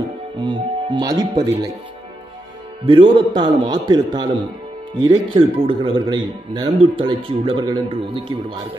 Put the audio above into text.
மதிப்பதில்லை. விரோதத்தாலும் ஆத்திரத்தாலும் இரைச்சல் போடுகிறவர்களை நரம்பு தளர்ச்சி உள்ளவர்கள் என்று ஒதுக்கி விடுவார்கள்.